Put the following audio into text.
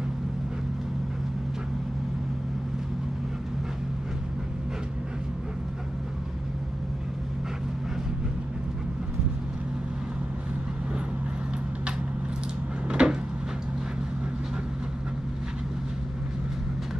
(no speech)